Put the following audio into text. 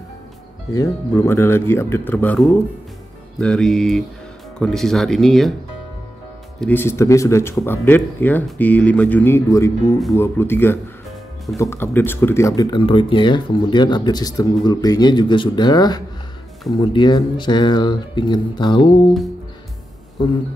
Ya, belum ada lagi update terbaru dari kondisi saat ini ya. Jadi sistemnya sudah cukup update ya di 5 Juni 2023 untuk update security update Androidnya ya. Kemudian update sistem Google Play-nya juga sudah. Kemudian saya ingin tahu.